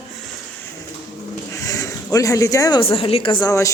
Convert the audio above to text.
Ольга Лідяєва взагалі казала,